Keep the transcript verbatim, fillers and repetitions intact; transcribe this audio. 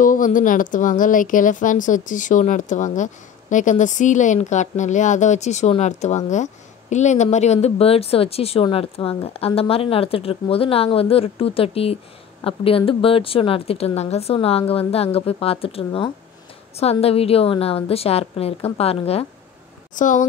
Show வந்து நடத்துவாங்க. Like எலஃபேண்ட்ஸ் வச்சு ஷோ நடத்துவாங்க. லைக் அந்த சீ லயன் காட்டினேன் இல்லையா, அதை வச்சு ஷோ நடத்துவாங்க. இல்லை இந்த மாதிரி வந்து பேர்ட்ஸை வச்சு ஷோ நடத்துவாங்க. அந்த மாதிரி நடத்திட்டு இருக்கும்போது நாங்கள் வந்து ஒரு டூ தேர்ட்டி அப்படி வந்து பேர்ட் ஷோ நடத்திட்டு இருந்தாங்க. ஸோ நாங்கள் வந்து அங்கே போய் பார்த்துட்டு இருந்தோம். ஸோ அந்த வீடியோவை நான் வந்து ஷேர் பண்ணியிருக்கேன், பாருங்கள். ஸோ அவங்க.